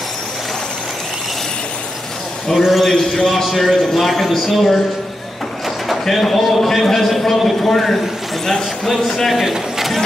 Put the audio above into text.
Out early is Josh there at the black and the silver. Ken, oh, Ken has it from the corner in that split second.